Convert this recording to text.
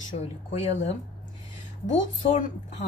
Şöyle koyalım. Bu son.